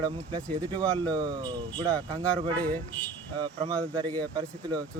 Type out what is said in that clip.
Plus ఎదుటి వాళ్ళు కూడా కంగారు పడి ప్రమాదాలు జరిగే పరిస్థితులు.